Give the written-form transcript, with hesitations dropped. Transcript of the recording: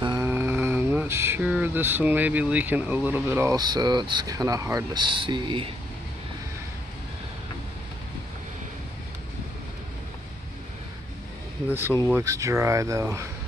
I'm not sure, this one may be leaking a little bit also. It's kind of hard to see. This one looks dry though.